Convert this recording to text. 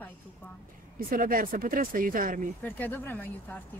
Fai tu qua? Mi sono persa, potresti aiutarmi? Perché dovremmo aiutarti?